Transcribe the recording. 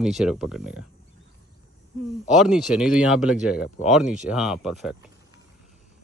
नीचे रख पकड़ने का, और नीचे, नहीं तो यहाँ पे लग जाएगा आपको। और नीचे, हाँ परफेक्ट।